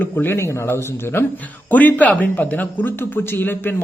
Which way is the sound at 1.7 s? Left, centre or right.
Left.